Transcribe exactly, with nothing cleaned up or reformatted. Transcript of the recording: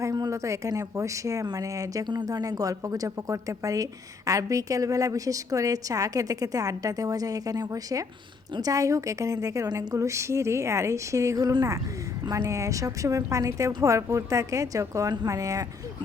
মূলত এখানে বসে মানে যে কোনো ধরনের গল্প গুজব করতে পারি। আর বিকেলবেলা বিশেষ করে চা খেতে খেতে আড্ডা দেওয়া যায় এখানে বসে। যাই হোক, এখানে দেখেন অনেকগুলো সিঁড়ি, আর এই সিঁড়িগুলো না মানে সবসময় পানিতে ভরপুর থাকে। যখন মানে।